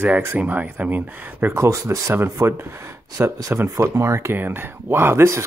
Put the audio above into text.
Exact same height. I mean, they're close to the 7 foot mark, and wow, this is